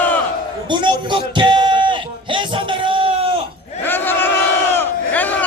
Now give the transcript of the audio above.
무능국회 해산하라! 해산하라!